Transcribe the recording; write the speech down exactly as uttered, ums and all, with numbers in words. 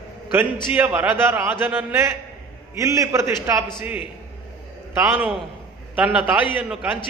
ಕಂಚಿಯ ವರದರಾಜನನ್ನೇ ಇಲ್ಲಿ ಪ್ರತಿಷ್ಠಾಪಿಸಿ ತಾನು ತನ್ನ ತಾಯಿಯನ್ನು ಕಾಂಚಿ.